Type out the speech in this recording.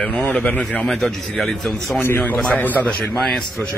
È un onore per noi, finalmente oggi si realizza un sogno, sì, in questa puntata c'è il maestro, c'è